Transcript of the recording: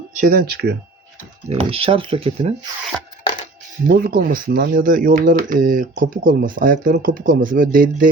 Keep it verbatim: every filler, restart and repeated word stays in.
Şeyden çıkıyor. E, şarj soketinin bozuk olmasından ya da yolları e, kopuk olması, ayakların kopuk olması, böyle D D.